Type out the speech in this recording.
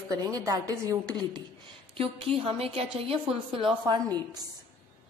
करेंगे, that is utility, क्योंकि हमें क्या चाहिए, fulfil of our needs.